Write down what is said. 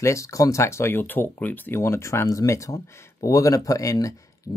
List. Contacts are your talk groups that you want to transmit on, but we're going to put in